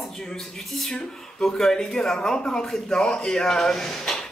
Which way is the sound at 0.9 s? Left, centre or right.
Centre.